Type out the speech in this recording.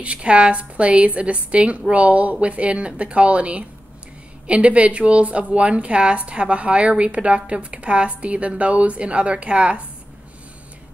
Each caste plays a distinct role within the colony. Individuals of one caste have a higher reproductive capacity than those in other castes.